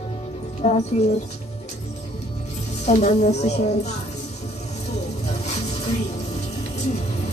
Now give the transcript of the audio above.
That's weird. And unnecessary.